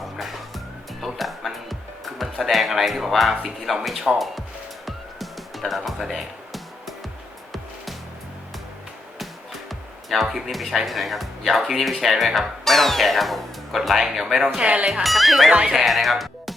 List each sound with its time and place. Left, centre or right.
0.0 s music: centre
2.1 s speech: centre
4.9 s music: centre
9.6 s speech: centre
14.6 s speech: right
15.0 s speech: centre